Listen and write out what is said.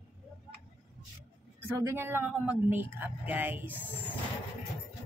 So, ganyan lang ako mag-makeup, guys.